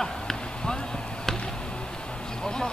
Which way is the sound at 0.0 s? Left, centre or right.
Centre.